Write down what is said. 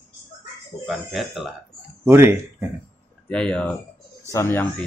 Bukan battle lah. Hore. Ya, sound yang.